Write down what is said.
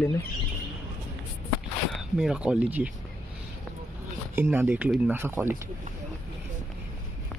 लेने। मेरा कॉलेज ये इतना देख लो, इतना सा कॉलेज।